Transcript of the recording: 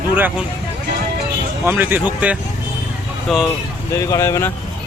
দূর এখন অমৃতি ঢুকতে, তো দেরি করা যাবে না।